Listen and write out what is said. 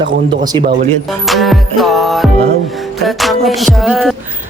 Sa condo kasi bawal yan. Wow. Tara, tara, dito.